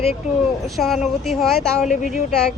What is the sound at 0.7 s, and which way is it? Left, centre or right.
Speech, centre.